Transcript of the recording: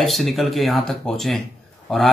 से निकल के यहाँ तक पहुंचे हैं और आज।